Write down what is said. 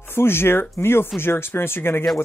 Fougere, Neo Fougere experience you're going to get with